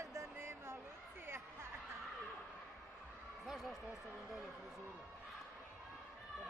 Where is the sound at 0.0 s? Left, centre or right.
Right.